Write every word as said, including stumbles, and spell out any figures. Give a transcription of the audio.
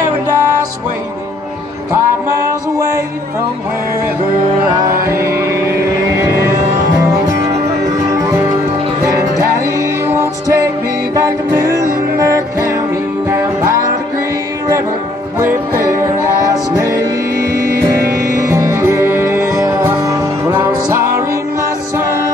Paradise waiting five miles away from wherever I am. And Daddy won't take me back to Muhlenberg County, down by the Green River where paradise lay. Yeah. Well, I'm sorry, my son.